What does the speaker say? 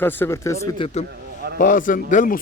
Kaç sefer tespit ettim. Bazen del.